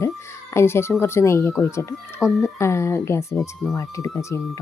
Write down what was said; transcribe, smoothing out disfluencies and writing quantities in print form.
അതിനുശേഷം കുറച്ച് നെയ്യൊക്കെ ഒഴിച്ചിട്ട് ഒന്ന് ഗ്യാസ് വെച്ചൊന്ന് വാട്ടിയെടുക്കുക ചെയ്യുന്നുണ്ട്.